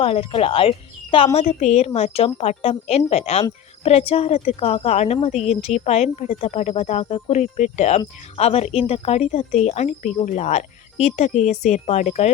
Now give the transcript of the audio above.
வேட்பாளர்களால் தமது பெயர் மற்றும் பட்டம் என்பன பிரச்சாரத்துக்காக அனுமதியின்றி பயன்படுத்தப்படுவதாக குறிப்பிட்டு அவர் இந்த கடிதத்தை அனுப்பியுள்ளார். இத்தகைய செயற்பாடுகள்